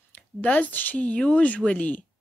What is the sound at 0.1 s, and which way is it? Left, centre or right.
Speech, left.